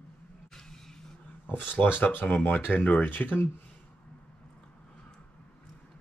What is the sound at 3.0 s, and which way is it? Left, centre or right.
Speech, left.